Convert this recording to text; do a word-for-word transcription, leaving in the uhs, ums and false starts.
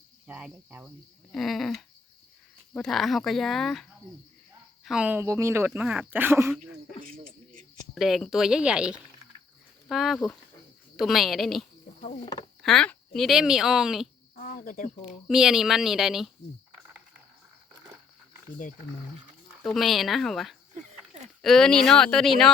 ใช่ได้เช้านี่ เออบ่ถาเฮากะยาเฮาบ่มีรถมาหาเจ้า แดงตัวใหญ่ๆป้าผู้ตัวแม่ได้นี่ ฮะ นี่ได้มีอองนี่ อ้องก็จะพู มีอันนี้มันนี่ได้นี่ ที่เดินตัวแม่ ตัวแม่นะเฮาวะเออ นี่เนาะตัวนี้เนาะ